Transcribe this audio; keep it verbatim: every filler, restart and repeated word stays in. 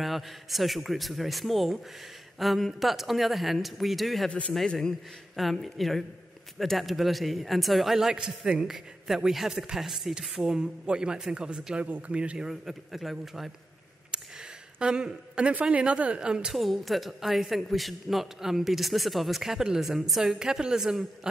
Our social groups were very small. Um, but on the other hand, we do have this amazing, um, you know, adaptability. And so I like to think that we have the capacity to form what you might think of as a global community or a, a global tribe. Um, and then finally, another um, tool that I think we should not um, be dismissive of is capitalism. So capitalism,